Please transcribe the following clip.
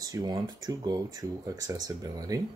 You want to go to accessibility.